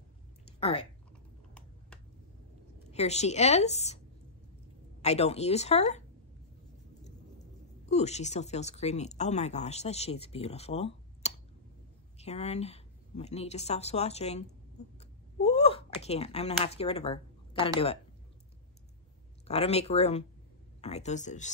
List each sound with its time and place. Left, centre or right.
0.6 s speech: centre
2.9 s speech: centre
5.0 s speech: centre
7.8 s speech: left
14.8 s a sound: left
15.4 s speech: centre
19.4 s speech: centre